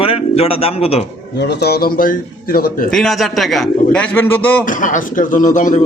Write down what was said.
করেন, জোড়ার দাম কত? জোড়া চাওয়া দাম ভাই 3000 টাকা। 3000 টাকা। বেচবেন কত? আজকের জন্য দাম।